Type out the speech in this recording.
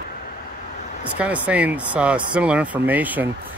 It's kind of saying similar information.